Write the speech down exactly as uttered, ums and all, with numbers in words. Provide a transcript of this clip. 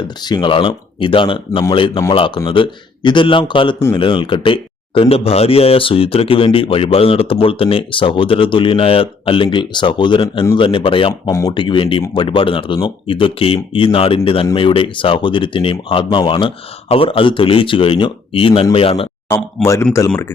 ദൃശ്യങ്ങളാണ്. ഇതാണ് നമ്മളെ നമ്മളാക്കുന്നത്. ഇതെല്ലാം കാലത്തും നിലനിൽക്കട്ടെ. തന്റെ ഭാര്യയായ സുചിത്രയ്ക്ക് വേണ്ടി വഴിപാട് നടത്തുമ്പോൾ തന്നെ സഹോദര തുല്യനായ, അല്ലെങ്കിൽ സഹോദരൻ എന്ന് തന്നെ പറയാം, മമ്മൂട്ടിക്ക് വേണ്ടിയും വഴിപാട് നടത്തുന്നു. ഇതൊക്കെയും ഈ നാടിന്റെ നന്മയുടെ സാഹോദര്യത്തിന്റെയും ആത്മാവാണ്. അവർ അത് തെളിയിച്ചു കഴിഞ്ഞു. ഈ നന്മയാണ് നാം വരും തലമുറയ്ക്ക്.